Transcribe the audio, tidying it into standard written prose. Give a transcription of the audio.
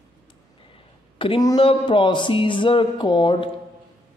Criminal Procedure Code.